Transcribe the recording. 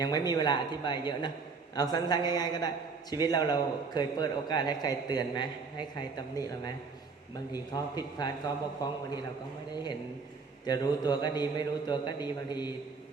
ยังไม่มีเวลาอธิบายเยอะนะ เอาสั้นๆง่ายๆก็ได้ ชีวิตเราเราเคยเปิดโอกาสให้ใครเตือนไหมให้ใครตำหนิเราไหม บางทีข้อผิดพลาดข้อบกพร่องบางทีเราก็ไม่ได้เห็น จะรู้ตัวก็ดีไม่รู้ตัวก็ดีบางที